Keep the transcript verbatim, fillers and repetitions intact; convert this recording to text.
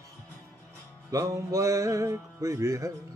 Long black wavy hair.